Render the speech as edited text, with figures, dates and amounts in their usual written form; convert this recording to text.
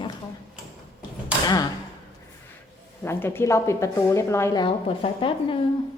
นะคะ หลังจากที่เราปิดประตูเรียบร้อยแล้ว เปิดไฟแป๊บนึง